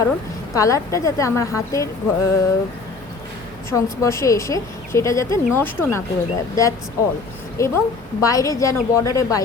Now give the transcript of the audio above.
কারণ কালারটা যাতে আমার হাতের সংস্পর্শে এসে সেটা যাতে নষ্ট না করে দেয়, that's all. এবং বাইরে যেন বর্ডারের বাইরে।